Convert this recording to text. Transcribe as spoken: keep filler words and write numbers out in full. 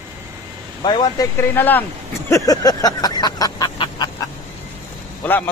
Buy one take three na lang. Wala.